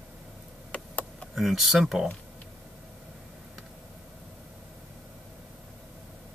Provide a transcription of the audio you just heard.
And then simple.